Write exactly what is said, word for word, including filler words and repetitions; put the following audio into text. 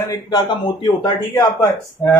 एक प्रकार का मोती होता है, ठीक है, आपका।